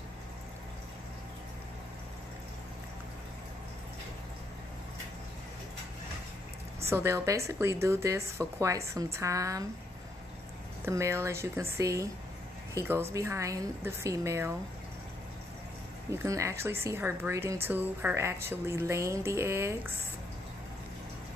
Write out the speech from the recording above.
So they'll basically do this for quite some time. The male, as you can see, he goes behind the female. You can actually see her breeding tube, her actually laying the eggs.